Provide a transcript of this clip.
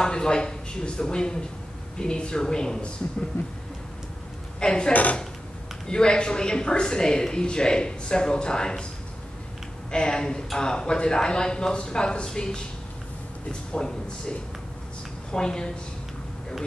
Sounded like she was the wind beneath your wings. And in fact, you actually impersonated EJ several times. And what did I like most about the speech? Its poignancy. It's poignant. We